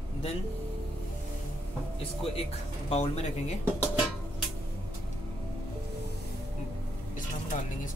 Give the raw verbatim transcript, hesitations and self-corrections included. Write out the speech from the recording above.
Then इसको एक bowl में रखेंगे, इसमें हम डाल देंगे।